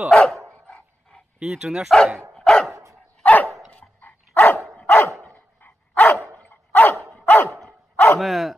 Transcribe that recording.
给你整点水。我们。